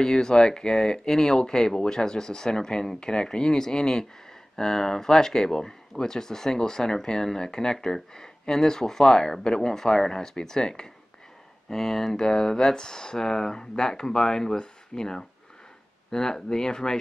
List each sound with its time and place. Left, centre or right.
0.0 s speech: centre